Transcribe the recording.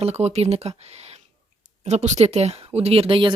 Карликового півника запустити у двір, де є.